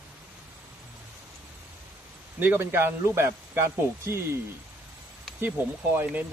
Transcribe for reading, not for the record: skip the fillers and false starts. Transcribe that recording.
นี่ก็เป็นการรูปแบบการปลูกที่ผมคอยเน้น